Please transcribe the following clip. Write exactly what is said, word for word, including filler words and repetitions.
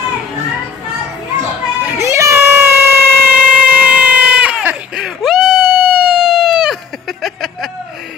Yeah! Woo!